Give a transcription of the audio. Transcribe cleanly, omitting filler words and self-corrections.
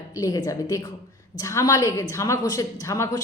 লেগে যাবে। দেখো ঝামা ঘষে।